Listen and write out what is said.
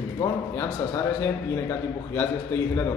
Εάν σας άρεσε, είναι κάτι που χρειάζεστε ή θέλετε.